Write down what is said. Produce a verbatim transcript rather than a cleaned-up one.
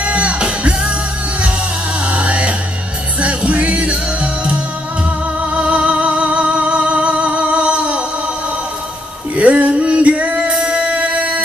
让爱再回到原点。